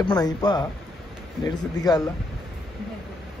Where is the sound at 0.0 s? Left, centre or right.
Centre.